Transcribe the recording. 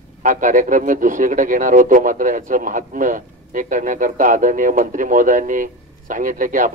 हा कार्यक्रम मी दुसरीकडे घेणार होतो, मात्र ह्याचं महात्म्य हे करण्याकरता आदरणीय मंत्री महोदयांनी सांगितले की.